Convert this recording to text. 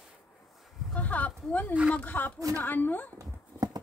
Kahapon, maghapon na ano.